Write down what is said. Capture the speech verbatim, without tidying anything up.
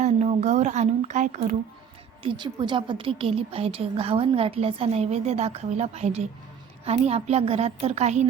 गौर आणून काय करू? तिची पूजापत्री केली पाहिजे. घावन घातल्याचा नैवेद्य दाखविला पाहिजे. आणि आपल्या घरात तर काही.